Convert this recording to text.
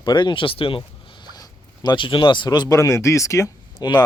Передню частину. Значить, у нас розборні диски. У нас